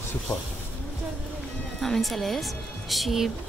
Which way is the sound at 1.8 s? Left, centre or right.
Centre.